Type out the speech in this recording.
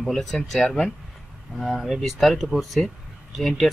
বলেছেন চেয়ারম্যান। আমি বিস্তারিত পড়ছি।